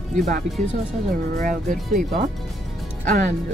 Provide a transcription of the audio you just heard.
The barbecue sauce has a real good flavor, and